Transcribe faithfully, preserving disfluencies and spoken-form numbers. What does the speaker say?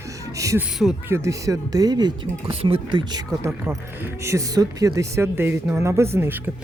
шістсот п'ятдесят дев'ять, о, косметичка така. шістсот п'ятдесят дев'ять, ну вона без знижки.